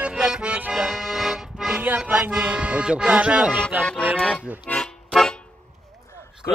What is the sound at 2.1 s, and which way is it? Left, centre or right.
Speech, right.